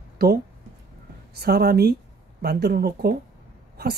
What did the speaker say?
또 사람이 만들어 놓고.